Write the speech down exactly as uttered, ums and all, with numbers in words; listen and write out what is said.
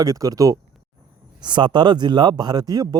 स्वागत करतो. सातारा जिल्हा भारतीय.